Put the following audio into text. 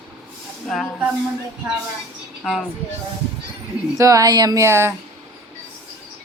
એટલે ઈ કામ મંડે ખાવા. હા. જો અહીંયા મેં.